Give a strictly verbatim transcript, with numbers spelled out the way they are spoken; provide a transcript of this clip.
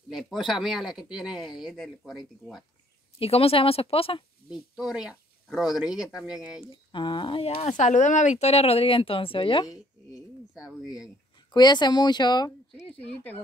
La esposa mía, la que tiene, es del cuarenta y cuatro. ¿Y cómo se llama su esposa? Victoria Rodríguez también ella. Ah, ya. Salúdeme a Victoria Rodríguez entonces, ¿oyó? Sí, sí, está muy bien. Cuídese mucho. Sí, sí, tengo.